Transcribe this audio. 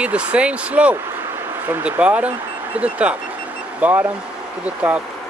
The same slope from the bottom to the top, bottom to the top.